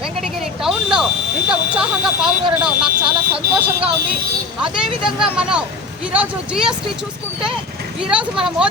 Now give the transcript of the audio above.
వెంకటగిరి టౌన్లో ఇంత ఉత్సాహంగా పాల్గొనడం నాకు చాలా సంతోషంగా ఉంది. అదేవిధంగా మనం ఈరోజు GST చూసుకుంటే ఈరోజు మన మోదీ